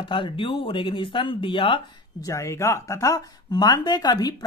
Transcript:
अर्थात due recognition दिया जाएगा तथा मानदेय का भी।